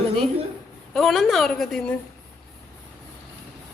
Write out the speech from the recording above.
മതി. ഉണന്നാ ഉറക്കത്തിന്ന്.